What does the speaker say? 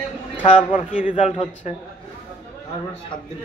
খাওয়ার পর কি রেজাল্ট হচ্ছে? তারপর 7 দিন।